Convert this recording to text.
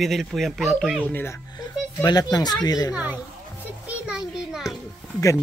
Squirrel po yung pinatuyo nila. Balat ng squirrel. Oh. 16.99. Ganda.